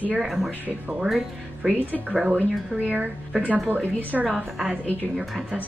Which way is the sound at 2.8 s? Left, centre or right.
Right.